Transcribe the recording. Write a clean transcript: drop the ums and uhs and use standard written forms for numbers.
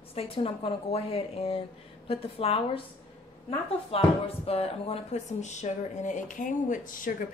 Stay tuned. I'm going to go ahead and put the flowers, not the flowers, but I'm going to put some sugar in it. It came with sugar.